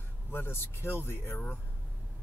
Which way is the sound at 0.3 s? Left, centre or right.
Left.